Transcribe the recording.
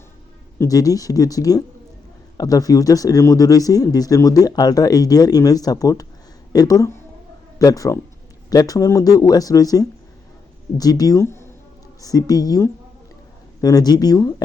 যেটি, সেটি হচ্ছে গিয়ে আপনার ফিউচার্স এর মধ্যে রয়েছে ডিসপ্লের মধ্যে ultra HDR image support. এরপর প্ল্যাটফর্মের মধ্যে ওএস রয়েছে, জিপিইউ, সিপিইউ, এখানে জিপিইউ।